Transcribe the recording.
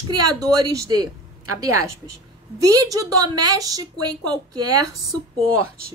Criadores de, abre aspas, vídeo doméstico em qualquer suporte.